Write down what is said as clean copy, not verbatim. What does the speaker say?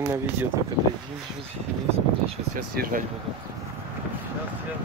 На видео так это есть, смотри, сейчас я съезжать буду. Сейчас я.